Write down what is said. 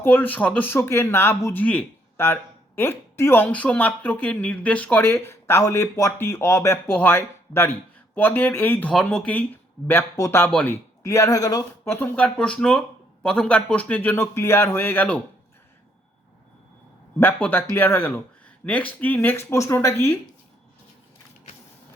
সকল সদস্যকে না বুঝিয়ে তার একটি অংশ মাত্রকে নির্দেশ করে, তাহলে পদটি অব্যাপ্য হয়। দাঁড়ি। পদের এই ধর্মকেই ব্যাপ্যতা বলে। ক্লিয়ার হয়ে গেল প্রথমকার প্রশ্ন, প্রথমকার প্রশ্নের জন্য ক্লিয়ার হয়ে গেল, ব্যাপ্যতা ক্লিয়ার হয়ে গেল। নেক্সট কি? নেক্সট প্রশ্নটা কি?